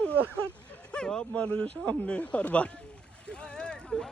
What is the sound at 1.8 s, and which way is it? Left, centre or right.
Speech, left.